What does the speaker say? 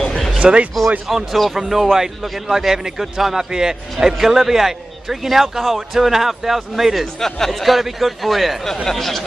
So these boys on tour from Norway, looking like they're having a good time up here at Galibier, drinking alcohol at 2,500 metres. It's got to be good for you.